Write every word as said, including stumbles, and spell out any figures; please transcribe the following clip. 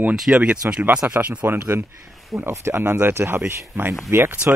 Und hier habe ich jetzt zum Beispiel Wasserflaschen vorne drin und auf der anderen Seite habe ich mein Werkzeug.